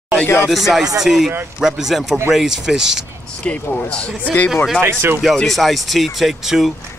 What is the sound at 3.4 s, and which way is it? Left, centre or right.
Speech, centre.